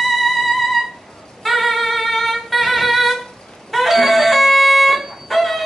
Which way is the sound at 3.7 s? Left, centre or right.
Centre.